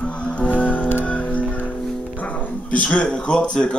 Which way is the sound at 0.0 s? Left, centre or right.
Left.